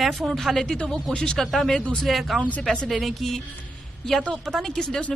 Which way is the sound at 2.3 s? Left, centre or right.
Centre.